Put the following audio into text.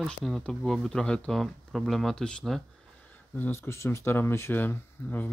Ręcznie, no to byłoby trochę to problematyczne. W związku z czym staramy się w